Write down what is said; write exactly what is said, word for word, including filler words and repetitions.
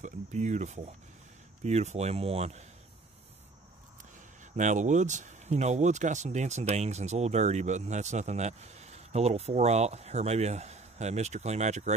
But beautiful, beautiful M one. Now the wood's, you know, wood's got some dents and dings and it's a little dirty, but that's nothing that a little four aught or maybe a, a Mister Clean Magic